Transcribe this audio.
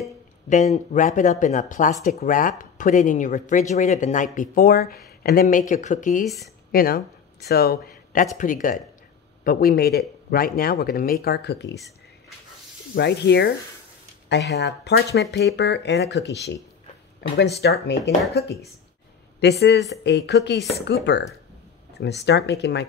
Then wrap it up in a plastic wrap, put it in your refrigerator the night before, and then make your cookies, you know. So that's pretty good. But we made it right now. We're going to make our cookies. Right here, I have parchment paper and a cookie sheet. And we're going to start making our cookies. This is a cookie scooper. I'm going to start making my